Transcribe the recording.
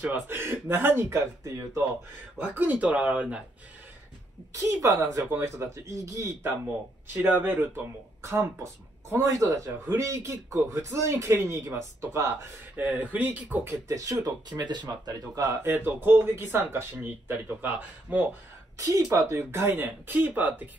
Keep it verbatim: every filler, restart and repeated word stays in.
します。何かっていうと、枠にとらわれない。キーパーなんですよ、この人たち。イギータも、チラベルトも、カンポスも。この人たちはフリーキックを普通に蹴りに行きますとか、えー、フリーキックを蹴ってシュートを決めてしまったりとか、えーと、攻撃参加しに行ったりとか、もう、キーパーという概念、キーパーって聞